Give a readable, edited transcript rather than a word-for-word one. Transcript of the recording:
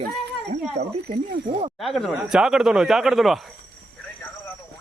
ചാക്കെടുത്തോണ്ടോ, ചാക്കെടുത്തോണ്ടോ.